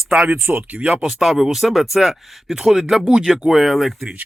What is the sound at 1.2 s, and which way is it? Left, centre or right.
Speech, centre.